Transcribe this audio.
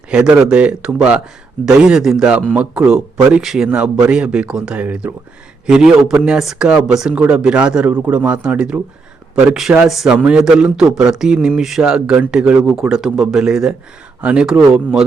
ಹೆದರದೆ ತುಂಬ ಧೈರ್ಯದಿಂದ ಮಕ್ಕಳು ಪರೀಕ್ಷೆಯನ್ನು ಬರೆಯಬೇಕು ಅಂತ ಹೇಳಿದರು. ಹಿರಿಯ ಉಪನ್ಯಾಸಕ ಬಸನಗೌಡ ಬಿರಾದರ್ ಅವರು ಕೂಡ ಮಾತನಾಡಿದರು. ಪರೀಕ್ಷಾ ಸಮಯದಲ್ಲಂತೂ ಪ್ರತಿ ನಿಮಿಷ ಗಂಟೆಗಳಿಗೂ ಕೂಡ ತುಂಬ ಬೆಲೆ ಇದೆ. ಅನೇಕರು.